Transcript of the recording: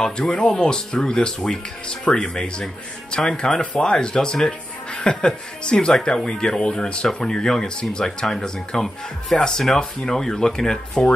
Doing almost through this week. It's pretty amazing. Time kind of flies, doesn't it? Seems like that when you get older and stuff. When you're young, it seems like time doesn't come fast enough. You know, you're looking at forward.